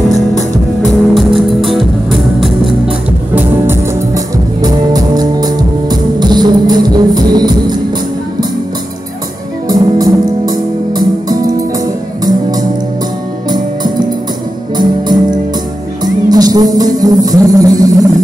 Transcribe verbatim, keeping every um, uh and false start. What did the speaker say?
Diz como é que eu fico. Diz como é que eu fico.